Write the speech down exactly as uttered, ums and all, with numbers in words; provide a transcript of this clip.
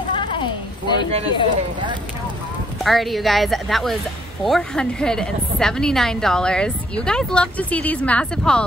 Hi. We're gonna say. Alrighty, you guys, that was four hundred seventy-nine dollars. You guys love to see these massive hauls.